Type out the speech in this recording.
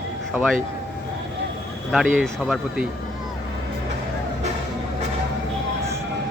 সবাই দাঁড়িয়ে সবার প্রতি।